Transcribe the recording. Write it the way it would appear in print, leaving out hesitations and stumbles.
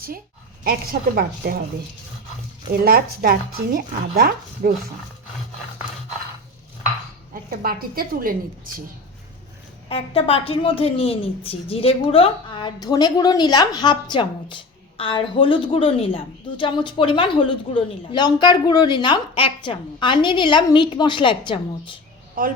একসাথে বাটতে হবে। এলাচ, দারচিনি, আদা, রসুন একটা বাটিতে তুলে নিচ্ছি। একটা বাটির মধ্যে নিয়ে নিচ্ছি জিরে গুঁড়ো আর ধনে গুঁড়ো নিলাম হাফ চামচ, আর হলুদ গুঁড়ো নিলাম 2 চামচ পরিমাণ হলুদ গুঁড়ো নিলাম, লঙ্কার গুঁড়ো নিলাম 1 চামচ, আর নিয়ে নিলাম মিট মশলা 1 চামচ। অল্প।